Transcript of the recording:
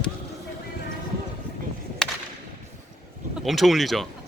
엄청 울리죠?